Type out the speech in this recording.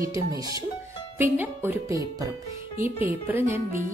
മെഷും പിന്നെ ഒരു പേപ്പറും. ഈ പേപ്പർ ഞാൻ വി.